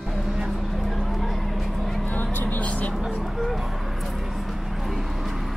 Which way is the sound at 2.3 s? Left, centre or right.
Left.